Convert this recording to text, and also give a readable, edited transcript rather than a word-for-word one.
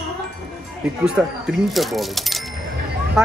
E custa 30 dólares.